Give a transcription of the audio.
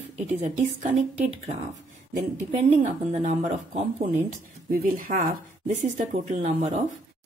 It is a disconnected graph, then depending upon the number of components we will have, this is the total number of